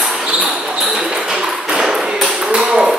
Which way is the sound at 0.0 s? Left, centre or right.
Centre.